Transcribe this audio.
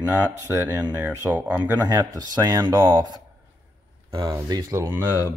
Not set in there. So I'm going to have to sand off these little nubs.